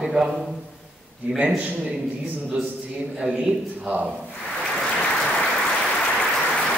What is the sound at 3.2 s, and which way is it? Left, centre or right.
Speech, centre.